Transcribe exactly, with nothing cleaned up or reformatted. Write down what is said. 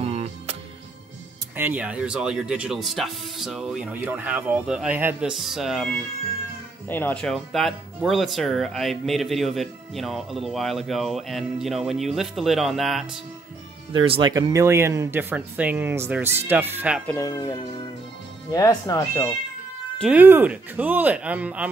And yeah, here's all your digital stuff. So, you know, you don't have all the... I had this, um, hey Nacho, that Wurlitzer, I made a video of it, you know, a little while ago, and, you know, when you lift the lid on that, there's like a million different things, there's stuff happening, and... Yes, Nacho. Dude, cool it! I'm, I'm